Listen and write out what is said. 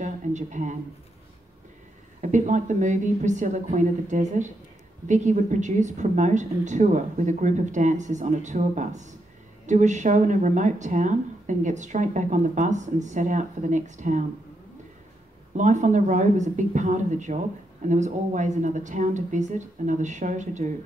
And Japan. A bit like the movie Priscilla, Queen of the Desert, Vicky would produce, promote and tour with a group of dancers on a tour bus, do a show in a remote town, then get straight back on the bus and set out for the next town. Life on the road was a big part of the job, and there was always another town to visit, another show to do,